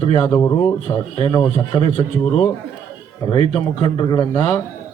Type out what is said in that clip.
ಆದವರು, ಸಕ್ಕರೆ ಸಚಿವರು ರೈತ ಮುಖಂಡರುಗಳನ್ನ.